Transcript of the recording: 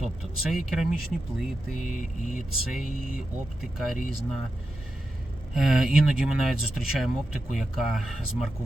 Тобто це і керамічні плити, і це і оптика різна. Іноді ми навіть зустрічаємо оптику, яка з маркуванням.